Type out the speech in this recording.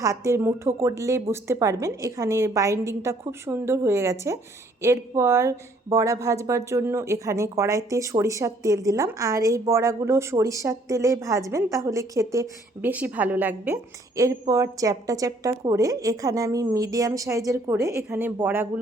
হাতের মুঠো করলে বুঝতে পারবেন এখানে বাইন্ডিংটা খুব সুন্দর হয়ে গেছে। এরপর বড়া ভাজবার জন্য এখানে কড়াইতে সরিষার তেল দিলাম। আর এই বড়াগুলো সরিষার তেলে ভাজবেন, তাহলে খেতে বেশি ভালো লাগবে। এরপর চ্যাপটা চ্যাপটা করে এখানে আমি মিডিয়াম সাইজের করে এখানে বড়াগুলো।